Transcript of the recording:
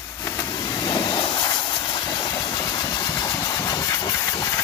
(no speech)